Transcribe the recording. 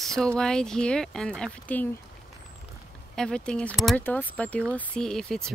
So wide here and everything is wortels, but you will see if it's